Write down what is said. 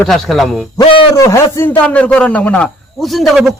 ঠাস খেলামু। হো রো হ্যাঁ, চিন্তা আপনার করেন না, না ও চিন্তা করবো।